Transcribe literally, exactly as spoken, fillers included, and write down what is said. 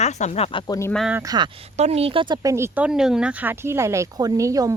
สำหรับอโกนิมาค่ะ ต้นนี้ก็จะเป็นอีกต้นหนึ่งนะคะ ที่หลาย ๆ คนนิยม